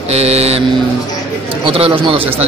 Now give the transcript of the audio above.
Otro de los modos que está